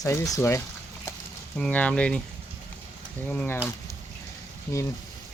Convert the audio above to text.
ไซส์สวยๆงามๆเลยนี่ ไซส์งามๆนิล